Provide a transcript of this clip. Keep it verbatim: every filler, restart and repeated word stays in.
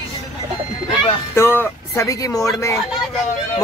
तो सभी की मोड में।